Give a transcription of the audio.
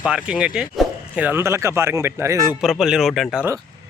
Parking అయితే ఇది అందలక్క parking పెట్టినారు. ఇది ఉప్పరపల్లి రోడ్డు అంటారు.